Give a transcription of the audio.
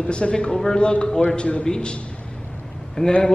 Pacific Overlook or to the beach. And then